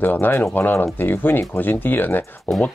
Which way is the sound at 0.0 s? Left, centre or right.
Left.